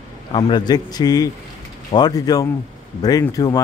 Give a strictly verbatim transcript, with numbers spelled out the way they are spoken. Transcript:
আমরা দেখছি autism, brain tumour.